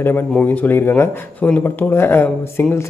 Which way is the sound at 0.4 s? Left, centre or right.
Left.